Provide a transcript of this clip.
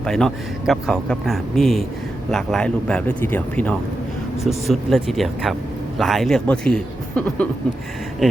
ไปเนาะกับข้าวกับน้ำมีหลากหลายรูปแบบเลยทีเดียวพี่น้อง สุดๆเลยทีเดียวครับ หลายเลือกบ่ถืก